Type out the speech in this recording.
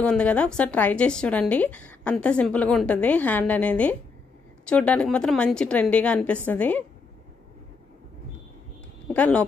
ఉంది కదా, ఒకసారి ట్రై చేసి చూడండి. అంత సింపుల్గా ఉంటుంది హ్యాండ్ అనేది, చూడడానికి మాత్రం మంచి ట్రెండీగా అనిపిస్తుంది. ఇంకా.